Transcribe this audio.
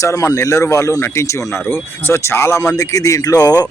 మన నెల్లూరు వాళ్ళు నటించి ఉన్నారు. సో చాలా మందికి దీంట్లో